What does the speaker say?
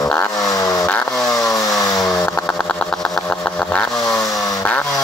(no speech)